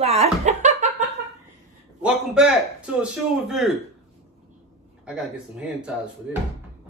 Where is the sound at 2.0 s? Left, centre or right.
Centre.